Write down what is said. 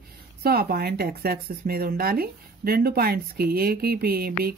So ఆ point X axis మీద ఉండాలి. రెండు పాయింట్స్కి ఏకి బికి.